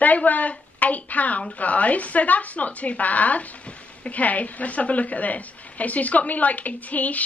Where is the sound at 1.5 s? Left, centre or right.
Left.